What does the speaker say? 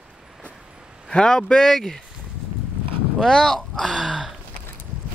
How big? Well,